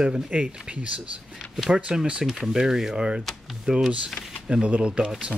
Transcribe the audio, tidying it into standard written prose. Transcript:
7, 8 pieces. The parts I'm missing from Barry are those and the little dots on.